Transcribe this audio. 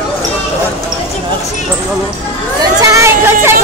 Sunshine! Sunshine!